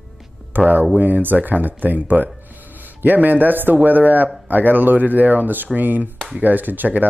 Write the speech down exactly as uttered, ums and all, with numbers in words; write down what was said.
per hour winds, that kind of thing. But yeah, man, that's the weather app. I got it loaded there on the screen. You guys can check it out.